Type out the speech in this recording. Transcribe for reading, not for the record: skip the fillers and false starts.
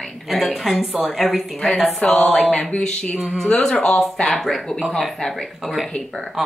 And the Tencel and everything, right? Tencel, like bamboo sheets. So those are all fabric, what we call fabric or paper.